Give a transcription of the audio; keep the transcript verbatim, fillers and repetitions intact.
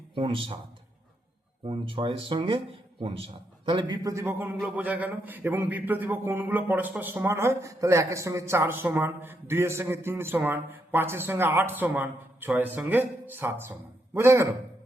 কোণ সাত, কোণ ছয়ের সঙ্গে কোণ সাত। তাহলে বিপ্রতীপ কোণগুলো বোঝা গেল। এবং বিপ্রতীপ কোণগুলো পরস্পর সমান হয়, তাহলে একের সঙ্গে চার সমান, দুইয়ের সঙ্গে তিন সমান, পাঁচের সঙ্গে আট সমান, ছয়ের সঙ্গে সাত সমান। বোঝা গেল?